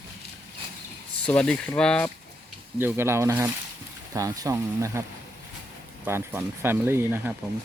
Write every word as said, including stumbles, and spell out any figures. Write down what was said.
สวัสดีครับ อยู่กับเรานะครับ ทางช่องนะครับ ปานฝันแฟมิลี่นะครับผม